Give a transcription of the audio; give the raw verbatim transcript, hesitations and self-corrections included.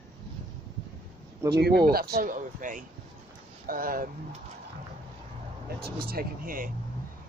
Do When we you remember that walked. photo of me? Um, that was taken here.